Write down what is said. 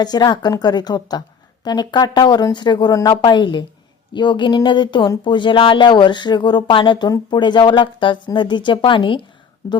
राखण करीत होता. त्याने काठावरून श्रीगुरूंना पाहिले. योगिनी नदीतून पूजेला आल्यावर श्रीगुरु पाण्यातून पुढे जाऊ लागताच नदीचे पाणी.